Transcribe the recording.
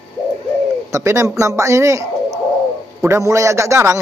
Tapi nampaknya ini udah mulai agak garang.